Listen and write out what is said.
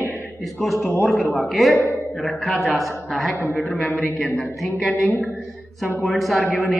इसको स्टोर करवा के रखा जा सकता है कंप्यूटर मेमोरी के अंदर। Think and ink, some points are given.